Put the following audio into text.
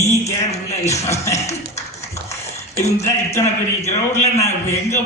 நீ கேர்ஃபுல்லாக இல்லாமல் இருந்தால் இத்தனை பெரிய க்ரௌடில் நான் இப்போ எங்கே?